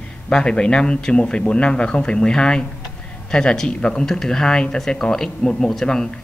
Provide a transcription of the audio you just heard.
3,75 trừ 1,45 và 0,12. Thay giá trị vào công thức thứ hai, ta sẽ có x11 sẽ bằng.